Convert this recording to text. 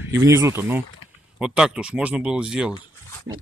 И внизу-то, ну, вот так-то уж можно было сделать. Ну,